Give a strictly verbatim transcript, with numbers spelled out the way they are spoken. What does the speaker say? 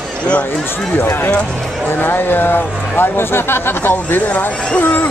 Bij mij in de studio. Ja. En hij, uh, hij was er, we kwamen binnen en hij...